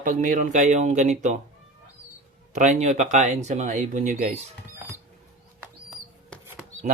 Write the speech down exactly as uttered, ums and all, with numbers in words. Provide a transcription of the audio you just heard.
Pag meron kayong ganito, try nyo ipakain sa mga ibon nyo, guys.